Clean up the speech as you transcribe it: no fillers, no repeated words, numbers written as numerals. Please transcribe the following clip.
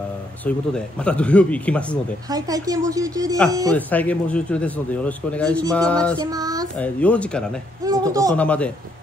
そういうことで、また土曜日行きますので。はい、体験募集中です。あ、そうです。体験募集中ですので、よろしくお願いします。ぜひぜひお待ちしてます。 4時からね、うん、本当。大人まで。